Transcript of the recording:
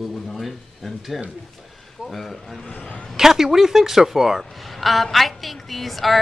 9 and 10. Kathy, what do you think so far? I think these are